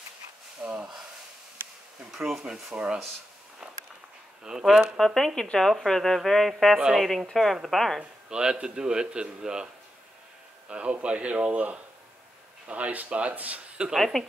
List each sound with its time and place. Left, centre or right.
0.6 s a man's voice: right
2.0 s speech: centre
3.6 s walk: centre
4.4 s speech: centre
4.9 s speech: centre
8.0 s speech: centre
10.7 s a man's voice: right
13.9 s speech: centre